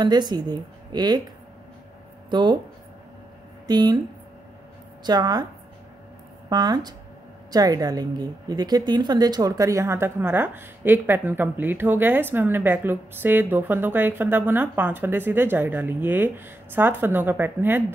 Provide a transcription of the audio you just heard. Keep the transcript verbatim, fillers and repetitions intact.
फंदे सीधे, एक, दो, तीन, चार, पाँच, जाई डालेंगे। ये देखिए तीन फंदे छोड़कर यहाँ तक हमारा एक पैटर्न कंप्लीट हो गया है। इसमें हमने बैक लूप से दो फंदों का एक फंदा बुना, पांच फंदे सीधे जाई डाली। ये सात फंदों का पैटर्न है।